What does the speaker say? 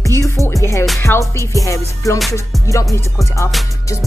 Beautiful, if your hair is healthy, if your hair is voluptuous, you don't need to cut it off. Just